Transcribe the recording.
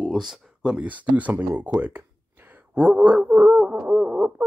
Let me just do something real quick.